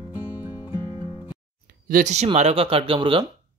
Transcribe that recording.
ఇది వచ్చేసి మరొక ఖడ్గమృగం.